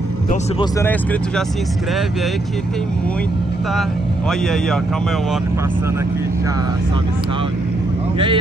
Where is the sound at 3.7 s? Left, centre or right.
Centre.